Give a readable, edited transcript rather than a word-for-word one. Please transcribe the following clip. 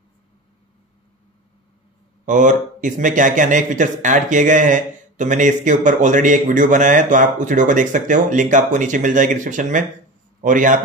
और इसमें क्या क्या नए फीचर्स ऐड किए गए हैं तो मैंने इसके ऊपर ऑलरेडी एक वीडियो बनाया है, तो आप उस वीडियो को देख सकते हो, लिंक आपको नीचे मिल जाएगी डिस्क्रिप्शन में। और यहाँ